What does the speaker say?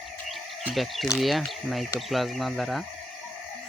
Bacteria, mycoplasma দ্বারা।